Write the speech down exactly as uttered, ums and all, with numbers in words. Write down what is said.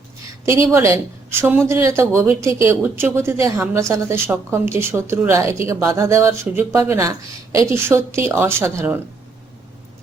তিনি বলেন, সমুদ্রের এত গভীর থেকে উচ্চ গতিতে হামলা চালাতে সক্ষম যে শত্রুরা এটিকে বাধা দেওয়ার সুযোগ পাবে না, এটি সত্যি অসাধারণ।